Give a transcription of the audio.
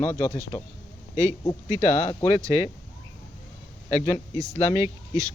যথেষ্ট। এই উক্তিটা করেছে একজন ইসলামিক।